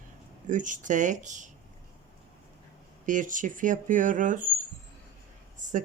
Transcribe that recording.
3 tek, bir çift yapıyoruz. Sık.